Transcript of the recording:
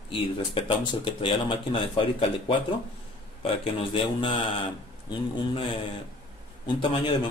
Y respetamos el que traía la máquina de fábrica, el de 4, para que nos dé un tamaño de memoria.